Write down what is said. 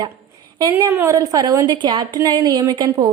എന്നെ മോറൽ ഫറവോന്റെ ക്യാപ്റ്റനായി നിയമിക്കാൻ.